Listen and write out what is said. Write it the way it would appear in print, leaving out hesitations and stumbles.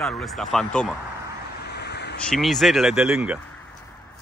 Ăsta fantomă și mizerile de lângă.